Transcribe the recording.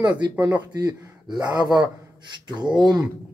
Da sieht man noch die Lavastrom.